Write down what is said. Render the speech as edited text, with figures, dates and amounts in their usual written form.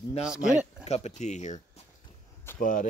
Not my cup of tea here. But